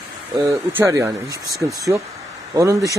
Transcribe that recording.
Uçar yani. Hiçbir sıkıntısı yok. Onun dışında